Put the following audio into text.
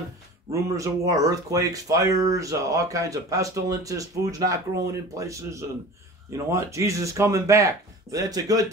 Rumors of war, earthquakes, fires, all kinds of pestilences, food's not growing in places, and you know what? Jesus is coming back. But that's a good